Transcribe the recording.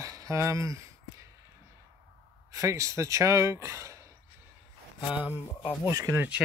Fix the choke. I was going to check.